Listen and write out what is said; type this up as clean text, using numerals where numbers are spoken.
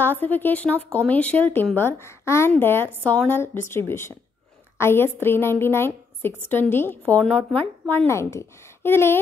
Classification of commercial timber and their zonal distribution. IS 399, 620, 401, 190. ഇതിൽ.